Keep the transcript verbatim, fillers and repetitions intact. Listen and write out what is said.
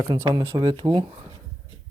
Zakręcamy sobie tu.